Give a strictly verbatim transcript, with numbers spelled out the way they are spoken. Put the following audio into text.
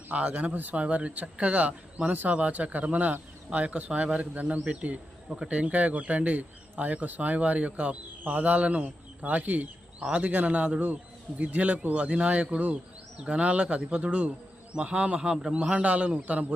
ఆ గణపతి స్వామివారిని చక్కగా మనసా వాచ కర్మన ఆ యొక్క స్వామివారికి దండం పెట్టి ఒక టెంకాయ కొట్టండి. ఆ యొక్క స్వామివారి యొక్క పాదాలను తాకి ఆది గణనాథుడు, విద్యలకు అధినాయకుడు, గణాలకు అధిపతుడు, మహామహా బ్రహ్మాండాలను తన.